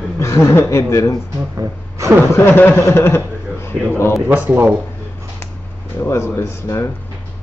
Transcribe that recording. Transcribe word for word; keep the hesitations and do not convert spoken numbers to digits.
It didn't. Okay. It was slow. It was a bit slow.